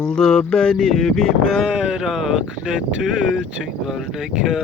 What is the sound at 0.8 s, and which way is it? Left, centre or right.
Speech, centre.